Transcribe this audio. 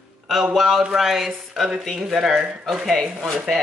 Wild rice, other things that are okay on the fast.